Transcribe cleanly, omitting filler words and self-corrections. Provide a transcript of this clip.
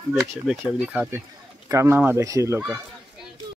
देखिए देखिए अभी दिखाते हैं कारनामा, देखिए लोग का।